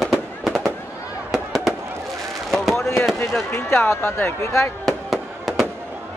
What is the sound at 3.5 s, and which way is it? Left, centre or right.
Speech, left.